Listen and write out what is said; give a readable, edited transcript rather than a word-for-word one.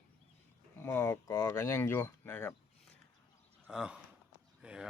มอกอก็ยังอยู่นะครับ เอา นี่ครับ